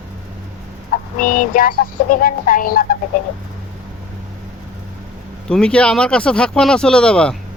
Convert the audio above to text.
আপনি যা শাস্তি দিবেন তাই মাথা পেতে নিব। তুমি কি আমার কাছে থাকবা না চলে যাবা?